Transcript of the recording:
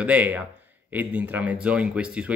Dea, ed intramezzò in questi suoi.